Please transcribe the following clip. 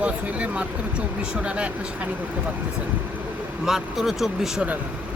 গজ হইলে মাত্র 2400 টাকা একটা শাড়ি করতে পারতেছেন, মাত্র 2400 টাকা।